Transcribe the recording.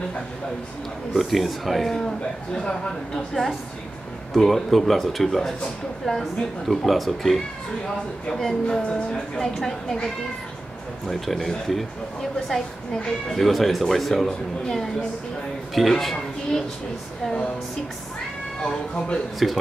Protein is high. 2 plus. 2 plus or 3 plus? 2 plus. 2 plus, okay. Then nitrite negative. Nitrite negative. Leukocyte negative. Leukocyte is the white cell. Yeah, negative. pH? pH is 6. 6.